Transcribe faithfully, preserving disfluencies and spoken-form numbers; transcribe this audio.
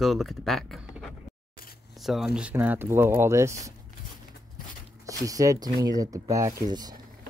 Go look at the back. So I'm just gonna have to blow all this. She said to me that the back is